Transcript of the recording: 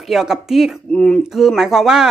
เกี่ยวกับที่คือหมายความว่า